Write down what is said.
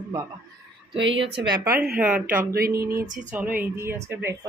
বাবা। তো এই হচ্ছে ব্যাপার। টক দই নিয়ে নিয়েছি, চলো এই দিয়ে আজকে ব্রেকফাস্ট।